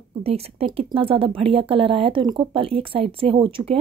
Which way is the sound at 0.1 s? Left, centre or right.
Right.